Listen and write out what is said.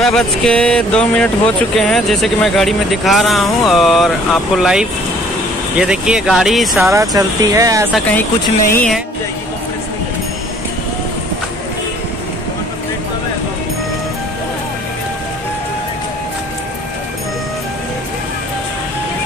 12:02 हो चुके हैं, जैसे कि मैं गाड़ी में दिखा रहा हूं और आपको लाइव। ये देखिए गाड़ी सारा चलती है, ऐसा कहीं कुछ नहीं है।